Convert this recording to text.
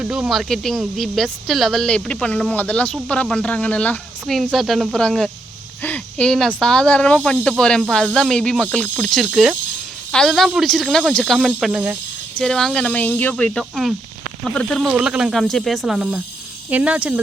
Do marketing the best லெவலில் எப்படி பண்ணணுமோ அதெல்லாம் சூப்பராக பண்ணுறாங்கன்னுலாம் ஸ்க்ரீன்ஷாட் அனுப்புகிறாங்க. ஏய், நான் சாதாரணமாக பண்ணிட்டு போகிறேன்ப்பா, அதுதான் மேபி மக்களுக்கு பிடிச்சிருக்கு. அதுதான் பிடிச்சிருக்குன்னா கொஞ்சம் கமெண்ட் பண்ணுங்கள். சரி வாங்க, நம்ம எங்கேயோ போயிட்டோம். அப்புறம் திரும்ப உருளைக்கிழங்கு காமிச்சே பேசலாம் நம்ம. என்னாச்சுன்னு.